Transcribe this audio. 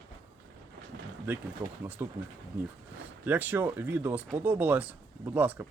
Декількох наступних днів. Якщо відео сподобалось, будь ласка,